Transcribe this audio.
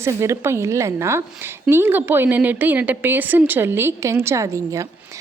விருப்பம் இல்லைன்னா நீங்கள் போய் நின்றுட்டு என்கிட்ட பேசுன்னு சொல்லி கெஞ்சாதீங்க.